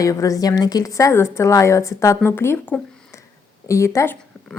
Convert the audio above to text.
В роз'ємне кільце застилаю ацетатну плівку, її теж.